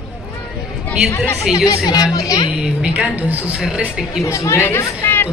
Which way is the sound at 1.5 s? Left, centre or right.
Left.